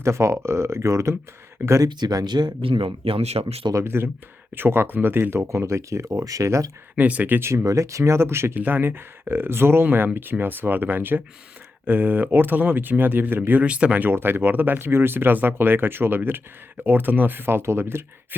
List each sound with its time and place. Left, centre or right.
0.0 s speech: right
1.8 s speech: right
3.8 s speech: right
6.9 s speech: right
7.4 s speech: right; by 14.1 s centre
14.1 s speech: right